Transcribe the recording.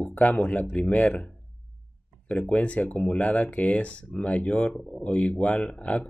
Buscamos la primera frecuencia acumulada que es mayor o igual a